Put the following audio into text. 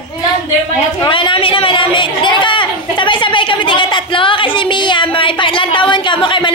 Okay, nami naman, nami. Dili ka, sabay-sabay kami tiga tatlo kasi Mia, may lantawan ka mo kay.